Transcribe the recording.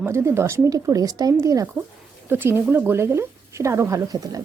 তোমরা যদি 10 মিনিট একটু রেস্ট টাইম দিয়ে রাখো তো চিনিগুলো গলে গেলে সেটা আরও ভালো খেতে লাগবে।